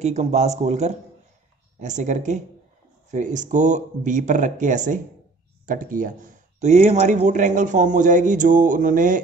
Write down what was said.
की कंपास खोलकर ऐसे करके फिर इसको बी पर रख के ऐसे कट किया, तो ये हमारी वो ट्रायंगल फॉर्म हो जाएगी जो उन्होंने।